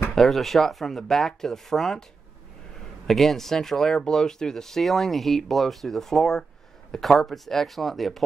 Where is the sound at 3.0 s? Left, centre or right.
Centre.